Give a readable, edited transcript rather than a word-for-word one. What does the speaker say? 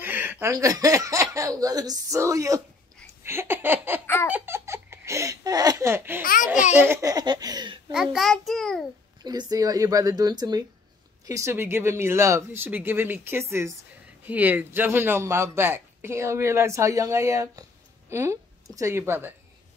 I'm gonna sue you. Okay. I got you. You see what your brother doing to me? He should be giving me love. He should be giving me kisses. Here, jumping on my back. He don't realize how young I am. Hmm? Tell your brother.